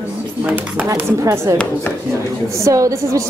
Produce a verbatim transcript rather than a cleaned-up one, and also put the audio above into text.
That's impressive. So this is